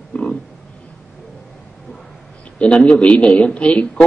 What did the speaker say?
Cho nên cái vị này thấy cố.